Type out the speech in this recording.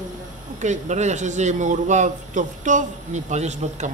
אוקיי, ברגע שזה יהיה מעורבב טוב טוב, ניפגש בעוד כמה.